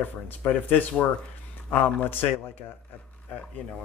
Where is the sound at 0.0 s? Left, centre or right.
Left.